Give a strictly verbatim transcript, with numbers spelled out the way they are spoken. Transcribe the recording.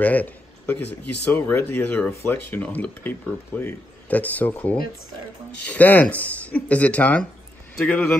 Red. Look, he's so red that he has a reflection on the paper plate. That's so cool. It's styrofoam. Dance. Is it time? To get it.